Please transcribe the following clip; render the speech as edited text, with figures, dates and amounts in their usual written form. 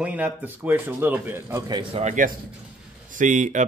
Clean up the squish a little bit. Okay, so I guess, see up